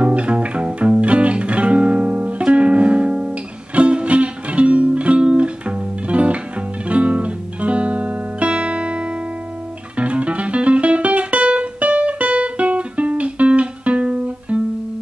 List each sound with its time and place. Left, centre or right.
0.0 s music: right